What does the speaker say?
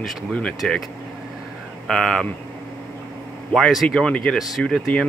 Lunatic. Why is he going to get a suit at the end